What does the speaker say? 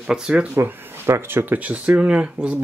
Подсветку. Так, что-то часы у меня.